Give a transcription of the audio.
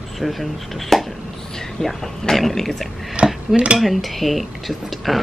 Decisions, decisions. Yeah, I am gonna use it. I'm gonna go ahead and take just